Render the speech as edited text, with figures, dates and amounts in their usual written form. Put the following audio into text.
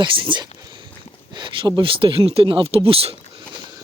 Щоб встигнути на автобус.